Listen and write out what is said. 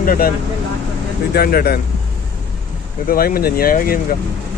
10 सीधे अंडर 10। ये तो भाई मजा नहीं आएगा गेम का।